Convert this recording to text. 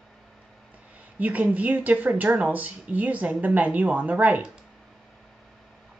You can view different journals using the menu on the right.